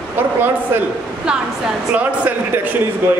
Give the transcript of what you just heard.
Or plant cell? Plant cells. Plant cell detection is going.